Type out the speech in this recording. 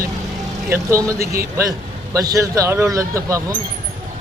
ఎంతోమందికి బస్సు వెళ్తే ఆడవాళ్ళంతా పాపం.